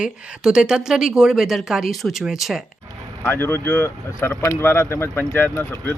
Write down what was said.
તો તે તંત્રની ઘોર બેદરકારી સૂચવે છે. આજરોજ સરપંચ દ્વારા તેમજ પંચાયતના સભ્યો.